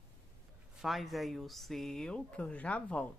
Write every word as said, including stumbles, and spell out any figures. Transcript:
Faz aí o seu, que eu já volto.